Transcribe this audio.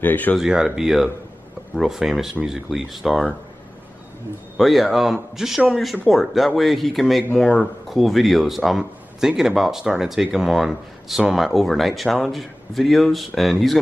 Yeah, he shows you how to be a real famous Musical.ly star. But yeah, just show him your support. That way he can make more cool videos. I'm thinking about starting to take him on some of my overnight challenge videos, and he's going